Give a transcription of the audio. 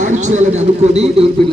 చేయాలని అనుకొని దేవుని.